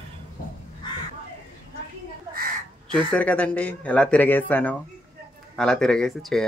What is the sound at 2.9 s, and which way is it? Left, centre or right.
Speech, centre.